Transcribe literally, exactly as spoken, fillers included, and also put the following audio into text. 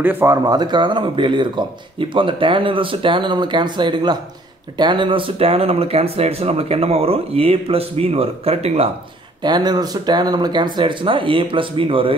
Formula. அதுக்காக தான் நம்ம இப்படி எழுதியிருக்கோம். இப்போ அந்த tan inverse tan நம்மளுக்கு கேன்சல் ஆகிடுங்களா? Tan inverse tan நம்மளுக்கு கேன்சல் ஆகிடுச்சுன்னா நம்மளுக்கு என்னமா வரும்? ஏ ப்ளஸ் பின்னு வரும். கரெக்ட்டுங்களா? Tan inverse tan நம்மளுக்கு கேன்சல் ஆகிடுச்சுன்னா ஏ ப்ளஸ் பின்னு வரும்.